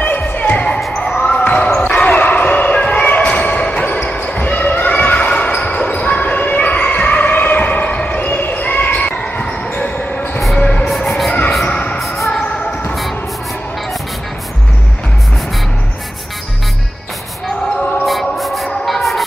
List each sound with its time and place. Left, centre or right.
0.0 s basketball bounce: left
0.9 s basketball bounce: centre
1.9 s basketball bounce: centre
2.1 s basketball bounce: left
10.5 s train: left
10.8 s music: centre
18.0 s a sound: centre